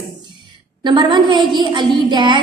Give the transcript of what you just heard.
Number 1 है ये Ali dash.